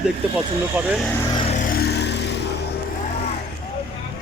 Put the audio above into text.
দেখতে পছন্দ করেন।